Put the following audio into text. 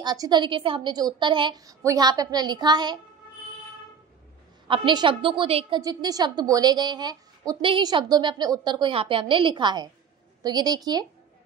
अच्छी तरीके से हमने जो उत्तर है वो यहाँ पे अपना लिखा है। अपने शब्दों को देखकर जितने शब्द बोले गए हैं उतने ही शब्दों में अपने उत्तर को यहाँ पे हमने लिखा है। तो ये देखिए।